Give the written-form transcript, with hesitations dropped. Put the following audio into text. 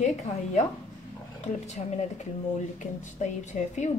كيك ها هي قلبتها من هذاك ال moule اللي كنت طيبتها فيه.